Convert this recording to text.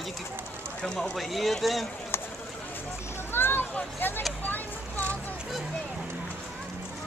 You can come over here then. Come on, we're gonna climb up all those stairs.